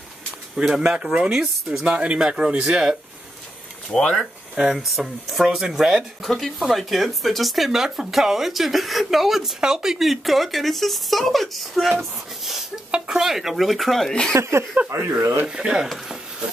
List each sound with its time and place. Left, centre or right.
0.6 s speech: centre
1.9 s speech: centre
3.9 s speech: centre
4.6 s speech: centre
6.2 s speech: centre
14.3 s speech: right
15.0 s speech: right
15.4 s speech: centre